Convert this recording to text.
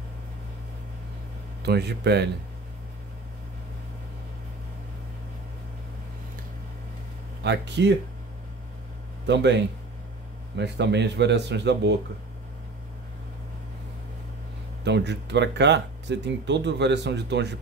Tons de pele. Aqui também, mas também as variações da boca. Então, de pra cá, você tem toda a variação de tons de